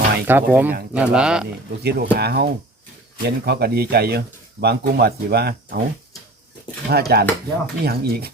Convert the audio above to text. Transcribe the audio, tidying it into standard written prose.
อย ครับผม นั่นละ ลูกศิษย์ลูกหาเฮาเห็นเขาก็ดีใจอยู่บางกลุ่มว่าสิว่า เอ้าพระอาจารย์มีหยังอีก